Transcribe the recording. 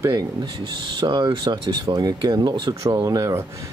Bing. And this is so satisfying. Again, lots of trial and error.